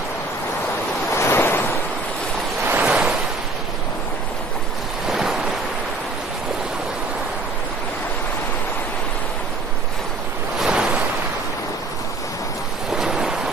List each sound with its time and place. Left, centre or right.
1.1 s waves: left
2.6 s waves: right
5.0 s waves: centre
10.6 s waves: centre
12.9 s waves: centre